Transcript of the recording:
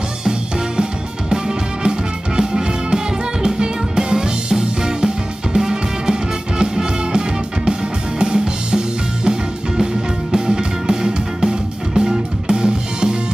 Don't it feel good?